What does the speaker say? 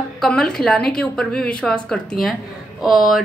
कमल खिलाने के ऊपर भी विश्वास करती हैं और।